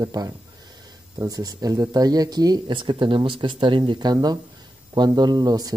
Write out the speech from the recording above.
De paro. Entonces, el detalle aquí es que tenemos que estar indicando cuando los